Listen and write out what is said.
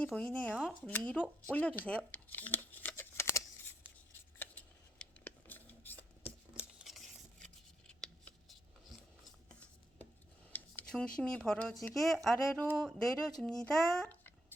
보이네요. 위로 올려주세요. 중심이 벌어지게 아래로 내려줍니다.